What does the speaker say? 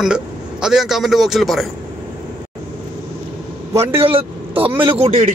ഉണ്ട്, അത് ഞാൻ കമൻറ്റ് ബോക്സിൽ പറയാം. വണ്ടികൾ തമ്മിൽ കൂട്ടിയിടിക്കും.